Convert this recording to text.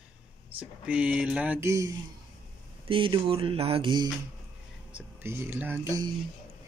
Sepi lagi, tidur lagi, sepi lagi.